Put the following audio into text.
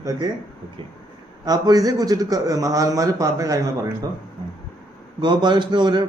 Okay. Okay. അപ്പോൾ ഇതിനെ കുറിച്ചിട്ട് മഹാന്മാര് പറഞ്ഞ കാര്യങ്ങൾ പറയും കേട്ടോ. ഗോപാലകൃഷ്ണ ഗോഖലെ.